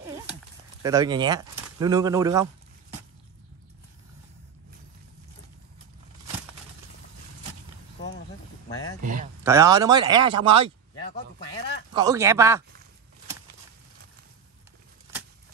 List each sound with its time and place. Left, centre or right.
0.8 s speech: centre
9.0 s a sound: centre
9.4 s speech: centre
11.1 s speech: centre
11.9 s speech: centre